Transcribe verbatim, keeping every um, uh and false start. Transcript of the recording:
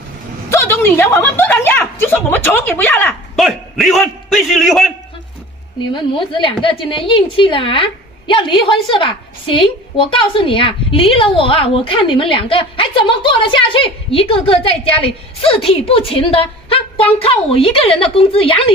这种女人我们不能要，就算我们穷也不要了。对，离婚，必须离婚。你们母子两个今天硬气了啊！要离婚是吧？行，我告诉你啊，离了我啊，我看你们两个还怎么过得下去？一个个在家里四体不勤的，哈，光靠我一个人的工资养你。